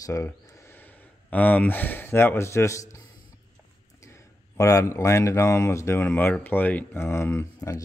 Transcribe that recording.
So that was just what I landed on, was doing a motor plate. I